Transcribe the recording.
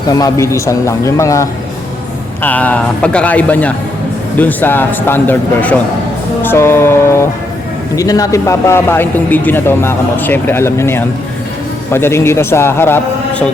Na mabilisan lang yung mga pagkakaiba niya dun sa standard version. So, hindi na natin papahabain tong video na to, mga kamot. Syempre, alam nyo na yan. Pagdating dito sa harap, so